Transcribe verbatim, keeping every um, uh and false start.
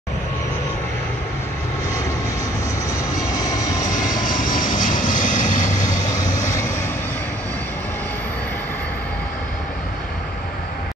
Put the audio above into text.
(no speech)